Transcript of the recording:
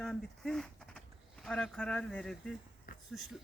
Bitti. Ara karar verildi. Suçlu.